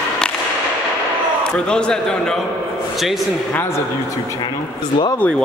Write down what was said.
For those that don't know, Jason has a YouTube channel. His lovely